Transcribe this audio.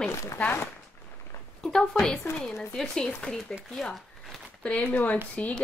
Tá? Então foi isso, meninas. E eu tinha escrito aqui, ó, Premium Antiga.